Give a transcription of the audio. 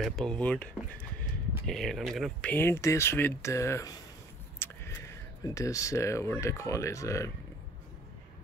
Maple wood, and I'm gonna paint this with this what they call is a